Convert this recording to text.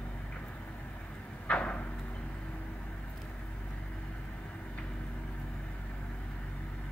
(no speech)